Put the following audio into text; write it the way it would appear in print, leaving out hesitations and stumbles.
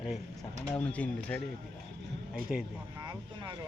అరే, second half నుంచి decide అయిపోయిరా అయితే. ఆగుతున్నారు.